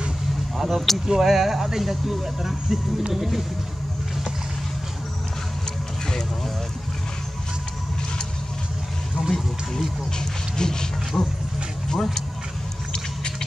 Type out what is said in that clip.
អត់ទៅពីជួអីអត់ដេញទៅជួអត់ត្រាំទី។